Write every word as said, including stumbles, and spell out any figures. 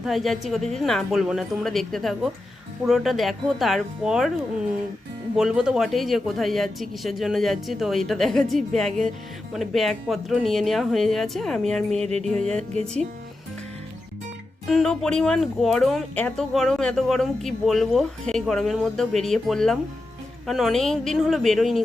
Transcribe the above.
কোথায় যাচ্ছি কোথায় যাচ্ছি না বলবো না, তোমরা দেখতে থাকো, পুরোটা দেখো, তারপর বলবো তো বটেই যে কোথায় যাচ্ছি, কিসের জন্য যাচ্ছি। তো এটা দেখাচ্ছি, ব্যাগে মানে ব্যাগপত্র নিয়ে নেওয়া হয়ে গেছে, আমি আর মেয়ে রেডি হয়ে গেছি। প্রচণ্ড পরিমাণ গরম, এত গরম এত গরম কি বলবো, এই গরমের মধ্যেও বেরিয়ে পড়লাম, কারণ অনেক দিন হলো বেরোইনি।